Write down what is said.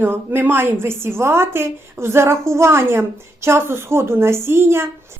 Ми маємо висівати з зарахуванням часу сходу насіння.